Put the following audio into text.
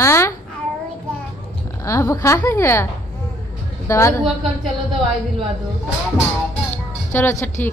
हाँ, बुखार है क्या? दवा बुआ कल चलो दवाई दिलवा दो। चलो अच्छा ठीक।